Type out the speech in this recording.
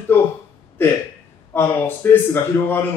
とってスペースが広がる。